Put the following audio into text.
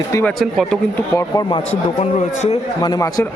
দেখতেই পাচ্ছেন কত কিন্তু পরপর মাছের দোকান রয়েছে, মানে মাছের।